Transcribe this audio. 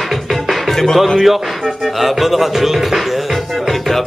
Et toi, New York? Ah, bonne radio, très bien, impeccable.